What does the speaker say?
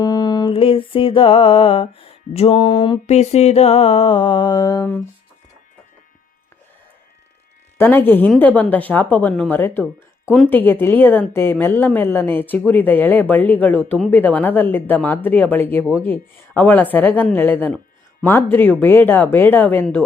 ಝೋಂಲಿಸಿದ, ಝೋಂಪಿಸಿದ. ತನಗೆ ಹಿಂದೆ ಬಂದ ಶಾಪವನ್ನು ಮರೆತು ಕುಂತಿಗೆ ತಿಳಿಯದಂತೆ ಮೆಲ್ಲ ಮೆಲ್ಲನೆ ಚಿಗುರಿದ ಎಳೆ ಬಳ್ಳಿಗಳು ತುಂಬಿದ ವನದಲ್ಲಿದ್ದ ಮಾದ್ರಿಯ ಬಳಿಗೆ ಹೋಗಿ ಅವಳ ಸೆರಗನ್ನೆಳೆದನು. ಮಾದ್ರಿಯು ಬೇಡ ಬೇಡವೆಂದು.